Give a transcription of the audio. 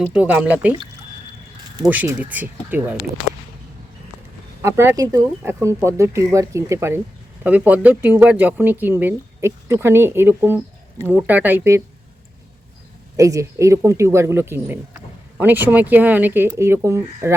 দুটো গামলাতেই বসিয়ে দিচ্ছি টিউবারগুলো। আপনারা কিন্তু এখন পদ্ম টিউবার কিনতে পারেন, তবে পদ্ম টিউবার যখনই কিনবেন একটুখানি এরকম মোটা টাইপের, এই যে এইরকম টিউবারগুলো কিনবেন। অনেক সময় কী হয়, অনেকে এইরকম।